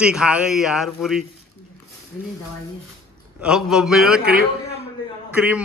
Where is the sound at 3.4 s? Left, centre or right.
Centre.